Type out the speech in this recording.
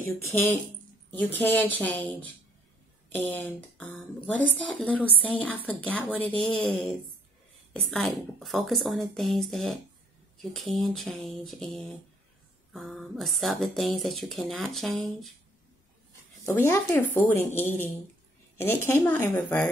You can change. And what is that little saying? I forgot what it is. It's like focus on the things that you can change and accept the things that you cannot change. But we have here food and eating, and it came out in reverse.